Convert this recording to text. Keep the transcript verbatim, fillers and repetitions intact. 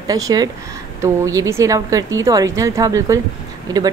Shirt, तो ये भी सेल आउट करती है, तो ओरिजिनल था बिल्कुल ये दुपट्टा।